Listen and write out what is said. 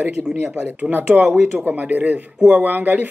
Dunia pale. Tunatoa wito kwa madereva kuwa waangalifu.